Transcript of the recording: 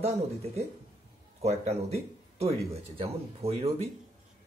নদী থেকে কয়েকটা নদী তৈরি হয়েছে, যেমন ভৈরবী,